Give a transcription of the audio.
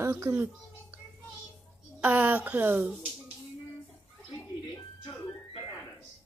Alchemy. Close.